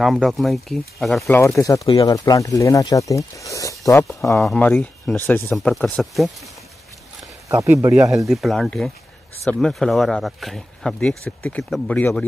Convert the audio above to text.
नामडोकमाई की अगर फ्लावर के साथ कोई अगर प्लांट लेना चाहते हैं तो आप हमारी नर्सरी से संपर्क कर सकते हैं। काफ़ी बढ़िया हेल्दी प्लांट है, सब में फ्लावर आ रखा है। आप देख सकते हैं कितना बढ़िया बढ़िया।